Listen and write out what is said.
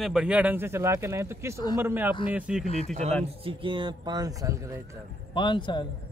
बढ़िया ढंग से चला के लाए, तो किस उम्र में आपने ये सीख ली थी चलानी? हम सीखे हैं 5 साल के रहे तब। 5 साल।